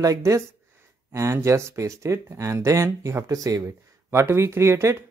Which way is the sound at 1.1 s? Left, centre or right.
Right.